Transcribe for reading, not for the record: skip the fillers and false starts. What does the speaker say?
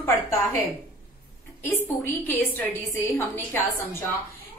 पड़ता है। इस पूरी केस स्टडी से हमने क्या समझा?